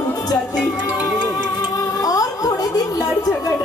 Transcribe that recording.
रुक जाती और थोड़े दिन लड़ झगड़।